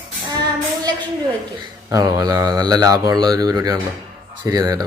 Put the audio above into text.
3 ലക്ഷം രൂപയ്ക്ക്. ആണോ? നല്ല ലാഭമുള്ള ഒരു പരിപാടിയാണല്ലോ. ശരിയാണ് ചേട്ടാ.